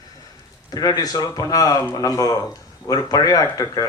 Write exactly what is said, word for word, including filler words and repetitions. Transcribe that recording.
பின்னாடி சொல்லப்போனால் நம்ம ஒரு பழைய ஆக்டர்.